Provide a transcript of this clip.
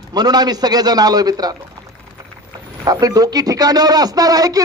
म्हणून आम्ही सगळेजण आलोय. मित्रांनो, आपली डोकी ठिकाणावर असणार आहे की?